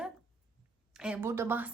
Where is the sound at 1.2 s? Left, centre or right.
Right.